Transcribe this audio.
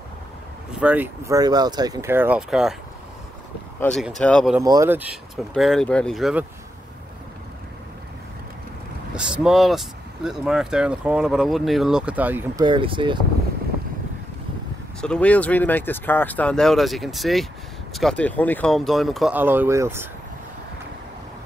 Very, very well taken care of car. As you can tell by the mileage, it's been barely, barely driven. The smallest little mark there in the corner, but I wouldn't even look at that, you can barely see it. So the wheels really make this car stand out, as you can see. It's got the honeycomb diamond cut alloy wheels.